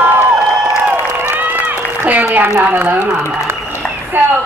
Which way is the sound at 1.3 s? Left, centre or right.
Right.